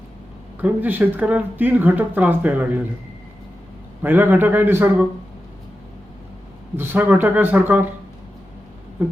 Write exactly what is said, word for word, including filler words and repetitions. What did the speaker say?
खरं म्हणजे शेतकऱ्याला तीन घटक त्रास द्यायला लागलेले आहेत. पहिला घटक आहे निसर्ग, दुसरा घटक आहे सरकार.